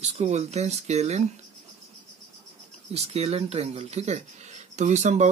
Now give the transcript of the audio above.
इसको बोलते हैं स्केलन ट्रायंगल, ठीक है। तो विषमबाहु।